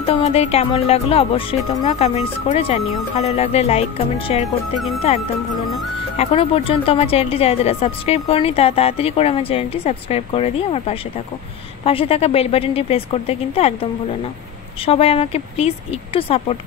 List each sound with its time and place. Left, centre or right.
0.0 s speech: left
14.9 s speech: left